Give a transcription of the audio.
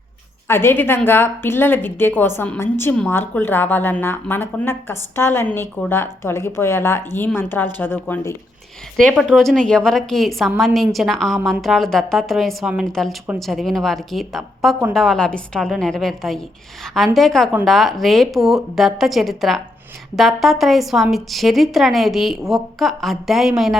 అదేవిధంగా పిల్లల విద్య కోసం మంచి మార్కులు రావాలన్నా, మనకున్న కష్టాలన్నీ కూడా తొలగిపోయేలా ఈ మంత్రాలు చదువుకోండి. రేపటి రోజున ఎవరికి సంబంధించిన ఆ మంత్రాలు దత్తాత్రేయ స్వామిని తలుచుకుని చదివిన వారికి తప్పకుండా వాళ్ళ అభిష్టాలు నెరవేరుతాయి. అంతేకాకుండా రేపు దత్త చరిత్ర, దత్తాత్రేయ స్వామి చరిత్ర అనేది ఒక్క అధ్యాయమైన.